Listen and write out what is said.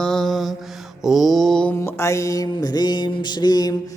ॐ ऐं ह्रीं श्रीं।